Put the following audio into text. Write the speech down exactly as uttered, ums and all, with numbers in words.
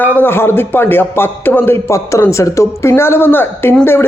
വന്ന ഹാർദിക് പാണ്ഡ്യ പത്ത് പന്തിൽ പത്ത് റൺസ് എടുത്തു. പിന്നാലെ വന്ന ടിം ഡേവിഡ്.